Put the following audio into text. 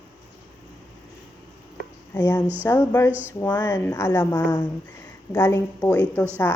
Ayan, Silver Swan alamang. Galing po ito sa